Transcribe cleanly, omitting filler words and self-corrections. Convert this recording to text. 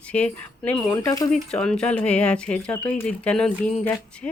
সে মানে মনটা খুবই চঞ্চল হয়ে আছে, যতই যেন দিন যাচ্ছে।